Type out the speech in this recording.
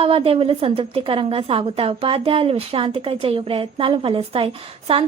లావాదేవీలు సంతృప్తికరంగా సాగుతాయి. ఉపాధ్యాయులు విశ్రాంతికై చేయు ప్రయత్నాలు ఫలిస్తాయి.